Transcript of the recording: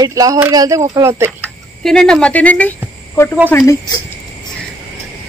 లాహోర్కి వెళ్తే కుక్కలు వస్తాయి. తినండి అమ్మా తినండి, కొట్టుకోకండి.